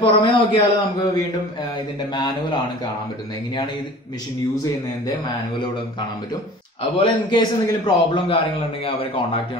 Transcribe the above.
പുറമേ നോക്കിയാൽ നമുക്ക് വീണ്ടും ഇതിന്റെ മാനുവൽ ആണ് കാണാൻ പറ്റുന്നത്. എങ്ങനെയാണ് ഈ മെഷീൻ യൂസ് ചെയ്യുന്നതിന്റെ മാനുവൽ ഇവിടെ കാണാൻ പറ്റും. അതുപോലെ ഇൻ കേസ് എന്തെങ്കിലും പ്രോബ്ലം കാര്യങ്ങളുണ്ടെങ്കിൽ അവരെ കോൺടാക്ട്.